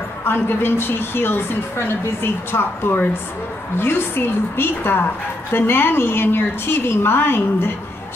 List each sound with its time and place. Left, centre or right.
0.2 s a woman's voice: left